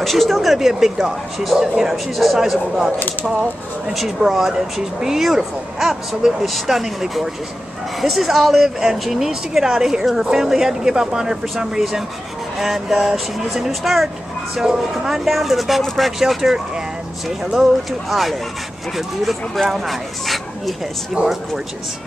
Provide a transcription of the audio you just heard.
She's still going to be a big dog. She's, you know, she's a sizable dog. She's tall and she's broad and she's beautiful. Absolutely stunningly gorgeous. This is Olive, and she needs to get out of here. Her family had to give up on her for some reason, and she needs a new start. So come on down to the Baldwin Park Shelter and say hello to Olive with her beautiful brown eyes. Yes, you are gorgeous.